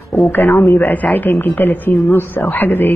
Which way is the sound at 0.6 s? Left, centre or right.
Left.